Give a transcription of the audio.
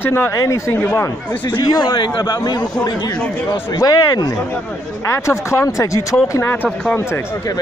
To know anything you want. This is you crying about me recording you last week. When? Out of context. You're talking out of context. Okay, mate.